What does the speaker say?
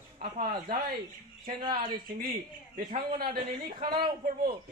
आफा, जाय सेंग्रा आरो सिंग्रि बिथांमोना दिनैनि खालाराव फोरबो।